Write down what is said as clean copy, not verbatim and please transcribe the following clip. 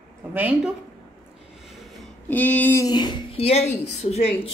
Tá vendo? E é isso, gente.